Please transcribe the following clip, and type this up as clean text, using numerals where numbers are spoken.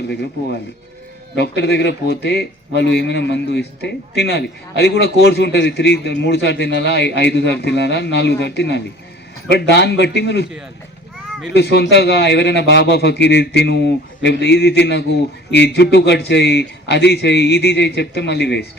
దగ్గర పోవాలి. డాక్టర్ దగ్గర పోతే వాళ్ళు ఏమైనా మందు ఇస్తే తినాలి. అది కూడా కోర్స్ ఉంటుంది. 3 సార్లు తినాలా, 5 సార్లు తినాలా, 4 సార్లు తినాలి. బట్ దాన్ని బట్టి మీరు చేయాలి. మీరు సొంతగా ఎవరైనా బాబా ఫకీర్ తిను, లేకపోతే ఇది తినకు, ఈ జుట్టు కట్ చేయి, అది చేయి, ఇది చేయి చెప్తే మళ్ళీ వేస్ట్.